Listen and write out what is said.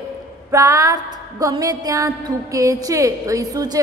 પાર્થ ગમે ત્યાં થૂકે છે, તો એ શું છે?